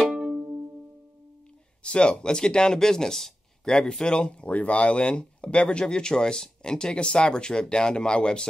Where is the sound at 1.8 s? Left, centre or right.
Left.